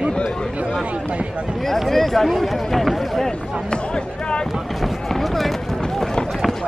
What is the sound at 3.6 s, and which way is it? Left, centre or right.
Music, left.